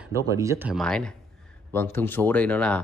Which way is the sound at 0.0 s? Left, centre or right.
Centre.